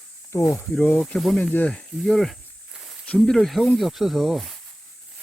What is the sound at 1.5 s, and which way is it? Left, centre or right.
Speech, left.